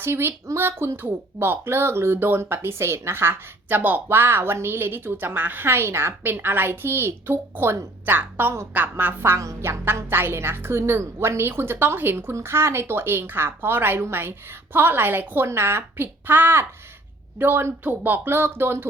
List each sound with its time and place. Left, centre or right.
0.0 s speech: right